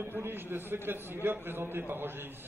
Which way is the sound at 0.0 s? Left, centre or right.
Right.